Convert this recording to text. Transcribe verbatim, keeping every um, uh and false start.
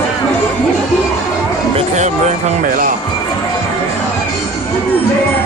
Bethlehem Vengthlang Mela.